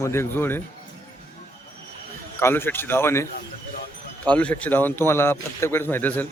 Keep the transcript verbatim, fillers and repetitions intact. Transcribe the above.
मध्ये एक जोड आहे. कालू शेटची धावण आहे. कालू शेटची धावण तुम्हाला प्रत्येक वेळेस माहिती असेल.